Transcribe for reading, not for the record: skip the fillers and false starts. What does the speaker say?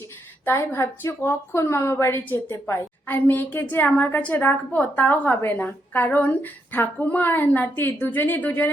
তাই ভাবছি কখন মামা বাড়ি যেতে পাই। আর মেয়েকে যে আমার কাছে রাখবো তাও হবে না, কারণ ঠাকুমা আর নাতি দুজনেই দুজনের।